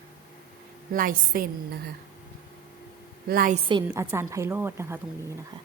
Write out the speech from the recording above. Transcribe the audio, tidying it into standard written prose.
ลายเซ็นนะคะ ลายเซ็นอาจารย์ไพโรจน์นะคะ ตรงนี้นะคะ